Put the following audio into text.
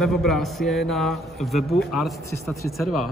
Ten obraz je na webu Art 332.